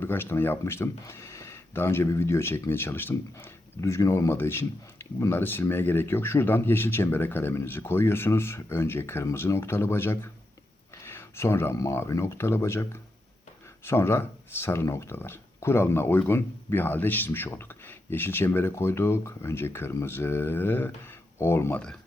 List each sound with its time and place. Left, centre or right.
0.0 s speech: left
3.8 s speech: left